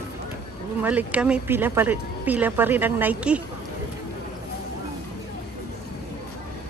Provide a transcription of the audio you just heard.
Bumalik kami, pila pa rin ang Nike.